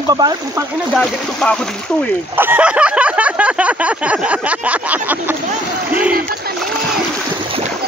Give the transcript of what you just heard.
Babae, putang ina, gaganito pa ako dito eh.